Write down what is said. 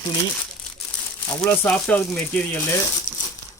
துணி அவ்வளோ சாஃப்டாக இருக்கும் மெட்டீரியலு.